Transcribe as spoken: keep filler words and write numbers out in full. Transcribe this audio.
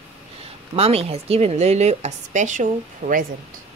Mummy has given Lulu a special present.